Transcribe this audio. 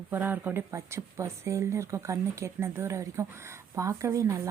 சூப்பராக இருக்கும். அப்படியே பச்சை பசேல்னு இருக்கும். கண்ணுக்கு எட்டின தூரம் வரைக்கும் பார்க்கவே நல்லா.